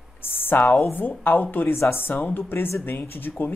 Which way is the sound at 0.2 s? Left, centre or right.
Left.